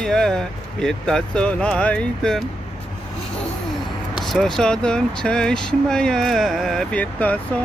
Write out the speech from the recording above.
Bir tas olaydım. Susadım çeşmeye bir tas.